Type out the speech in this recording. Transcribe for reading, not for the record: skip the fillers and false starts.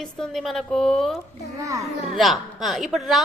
ఇస్తుంది మనకు? రా. ఇప్పుడు రా.